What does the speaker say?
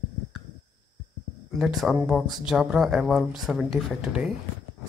Let's unbox Jabra Evolve 75 today.